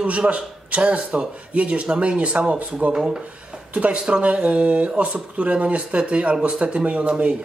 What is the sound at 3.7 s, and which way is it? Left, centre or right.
Speech, right.